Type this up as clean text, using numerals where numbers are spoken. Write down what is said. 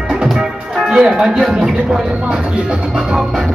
Поддержим бибой Лиманский.